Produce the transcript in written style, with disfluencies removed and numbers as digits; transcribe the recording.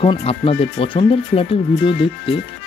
এখন আপনাদের পছন্দের ফ্ল্যাটের ভিডিও দেখতে।